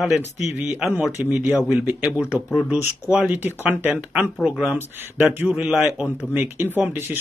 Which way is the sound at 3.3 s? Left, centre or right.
Right.